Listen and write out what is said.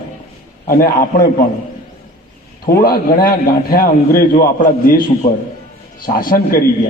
અને આપણે પણ થોડા ઘણા ગાંઠિયા અંગ્રેજો આપણા દેશ ઉપર શાસન કરી ગયા.